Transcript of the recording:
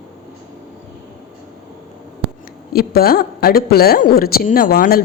இப்போ அடுப்பில் ஒரு சின்ன வாணல்.